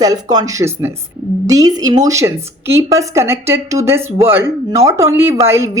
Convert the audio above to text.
Self-consciousness. These emotions keep us connected to this world not only while we